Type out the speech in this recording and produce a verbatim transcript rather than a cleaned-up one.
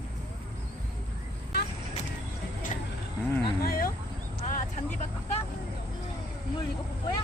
음. 나가요? 아, 잔디밭 갈까? 물 이거 볼 거야?